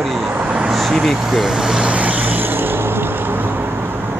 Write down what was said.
シビック。